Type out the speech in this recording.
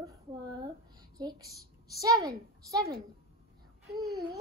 4, 6, 7, 7.